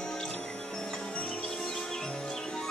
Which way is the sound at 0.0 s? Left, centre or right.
Centre.